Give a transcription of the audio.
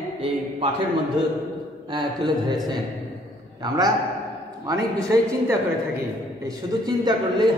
এই পাঠের মধ্যে তুলে ধরেছেন। আমরা অনেক বিষয়ে চিন্তা করে থাকি, এই শুধু চিন্তা করলেই।